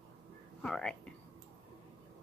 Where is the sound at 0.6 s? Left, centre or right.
Centre.